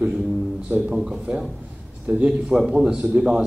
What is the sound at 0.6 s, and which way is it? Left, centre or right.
Speech, right.